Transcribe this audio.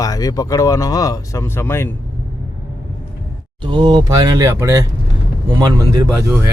Highway પકડવાનો હ સમસમાઈને. તો finally આપણે મોમાન મંદિર બાજુ.